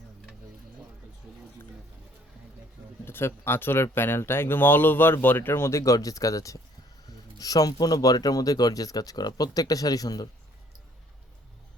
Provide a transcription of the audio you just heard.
এটা হচ্ছে আঁচলের প্যানেলটা, একদম অল ওভার বডিটার মধ্যে গর্জিয়াস কাজ আছে, সম্পূর্ণ বডিটার মধ্যে গর্জিয়াস কাজ করা। প্রত্যেকটা শাড়ি সুন্দর।